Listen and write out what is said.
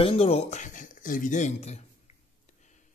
Pendolo è evidente.